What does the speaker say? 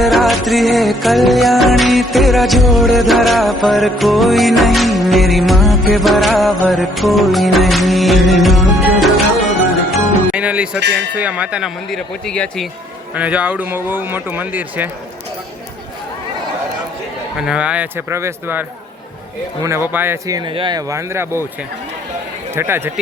रात्रि है कल्याणी, तेरा जोड़ धरा पर कोई नहीं, मेरी माँ के बराबर कोई नहीं। ફાઇનલી સતી અનસુયા માતાના મંદિરે પહોંચી ગયા છીએ અને જો આવડું બહુ મોટું મંદિર છે. અને હવે આયા છે પ્રવેશ દ્વાર. હું ને પપ્પા આયા છીએ અને જો આયા વાંદરા બહુ છે, જટા જટી.